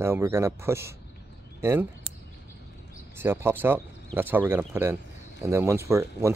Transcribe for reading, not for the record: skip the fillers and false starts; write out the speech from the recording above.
Now we're going to push in. See how it pops out? That's how we're going to put in. And then once